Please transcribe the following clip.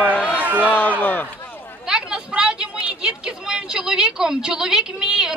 Слава! Так насправді мої дітки з моїм чоловіком. Чоловік мій.